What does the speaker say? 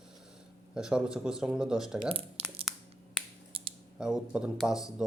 সর্বোচ্চ খুচরা মূল্য 10 টাকা, উৎপাদন 5,